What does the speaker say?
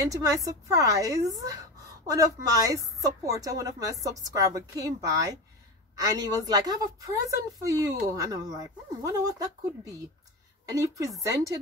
And to my surprise, one of my supporter, one of my subscriber came by and he was like, I have a present for you. And I was like, wonder what that could be. And he presented